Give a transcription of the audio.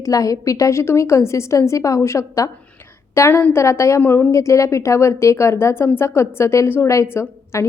आहे. पिठाची तुम्ही कन्सिस्टन्सी पाहू शकता. त्यानंतर आता या मळून घेतलेल्या पिठावरती एक अर्धा चमचा कच्चं तेल सोडायचं आणि